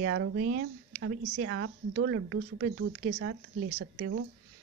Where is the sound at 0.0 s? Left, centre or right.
Right.